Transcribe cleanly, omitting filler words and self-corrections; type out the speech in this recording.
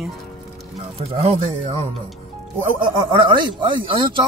No, first, I don't know. Are they?